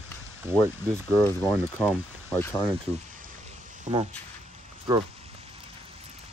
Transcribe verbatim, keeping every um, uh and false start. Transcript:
What this girl is going to come, like, turn into. Come on, let's go.